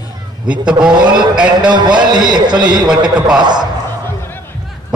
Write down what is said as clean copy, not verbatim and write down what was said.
With the ball and well, he actually wanted to pass.